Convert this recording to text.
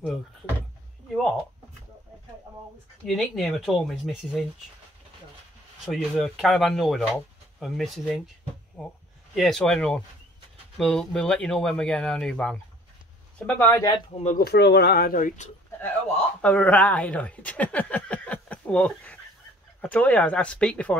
Well, you what? I'm always Your nickname at home is Mrs. Inch. So you're the caravan know-it-all and Mrs. Inch. What? Yeah, so everyone, we'll let you know when we're getting our new van. So bye-bye, Deb, and we'll go for a ride out. A what? A ride out. Well, I told you, I speak before.